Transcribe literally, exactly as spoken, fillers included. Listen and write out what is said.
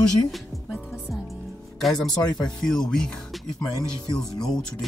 Sushi? With wasabi. Guys, I'm sorry if I feel weak, if my energy feels low today.